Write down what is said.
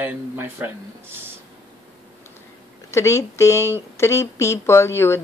And my friends. Three people you would